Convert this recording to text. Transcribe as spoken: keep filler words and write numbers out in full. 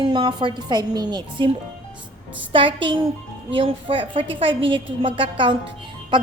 Mga forty-five minutes. Starting yung forty-five minutes magka-count pag